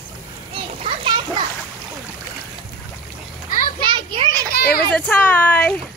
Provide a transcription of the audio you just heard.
And come back up. Okay, you're gonna It was a tie.